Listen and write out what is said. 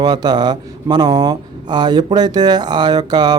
తర్వాత మనం ఎప్పుడైతే ఆ యొక్క